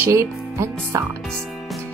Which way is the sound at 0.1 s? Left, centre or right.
Right.